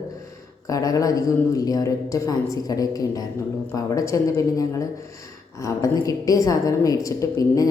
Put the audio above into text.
കടകളധികമൊന്നുമില്ല, ഒരൊറ്റ ഫാൻസി കടയൊക്കെ ഉണ്ടായിരുന്നുള്ളൂ. അപ്പോൾ അവിടെ ചെന്ന് പിന്നെ ഞങ്ങൾ അവിടെ നിന്ന് കിട്ടിയ സാധനം മേടിച്ചിട്ട് പിന്നെ.